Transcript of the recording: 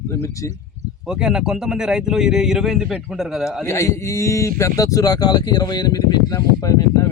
మిర్చి. ఓకే అన్న, కొంతమంది రైతులు 28 పెట్టుకుంటారు కదా, అది ఈ పెద్దచ్చు రకాలకి 28 పెట్టినా 30 పెట్టినా.